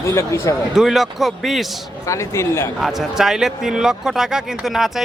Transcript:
2,20,000। 2,20,000। চালি 3 লাখ। আচ্ছা, চাইলে 3 লক্ষ টাকা, কিন্তু না চাইলে।